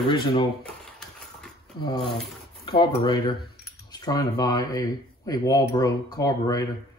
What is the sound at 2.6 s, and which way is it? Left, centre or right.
Speech, centre.